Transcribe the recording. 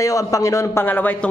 Ang Panginoon, pangalawa itong